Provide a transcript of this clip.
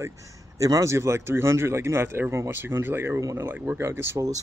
Like, it reminds me of like 300. Like, you know, after everyone watched 300, like everyone want to like work out, get swole as